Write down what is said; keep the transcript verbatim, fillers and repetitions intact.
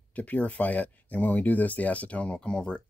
to purify it. And when we do this, the acetone will come over.